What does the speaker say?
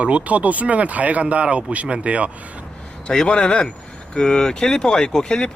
로터도 수명을 다해간다 라고 보시면 돼요. 자, 이번에는 그 캘리퍼가 있고 캘리퍼.